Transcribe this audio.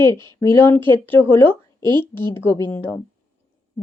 মিলন ক্ষেত্র হলো এই গীতগোবিন্দম।